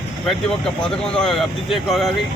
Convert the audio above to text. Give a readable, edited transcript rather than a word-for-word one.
ప్రతి ఒక్క పథకం ద్వారా లబ్ధి చేకూరాలి.